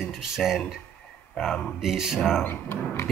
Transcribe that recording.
To send this.